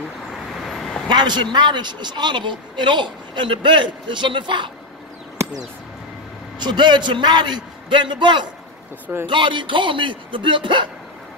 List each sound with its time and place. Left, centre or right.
0.7 s vehicle: centre
1.0 s a man's voice: right
6.6 s a man's voice: right
9.0 s speech: right
9.3 s speech: right